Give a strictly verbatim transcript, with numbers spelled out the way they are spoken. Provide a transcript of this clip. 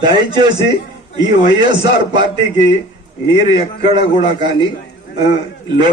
దయచేసి ఈ వైఎస్ఆర్ పార్టీకి మీరు ఎక్కడ కూడా కానీ ఆ, లో-